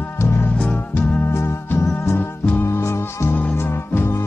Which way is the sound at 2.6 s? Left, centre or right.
Left.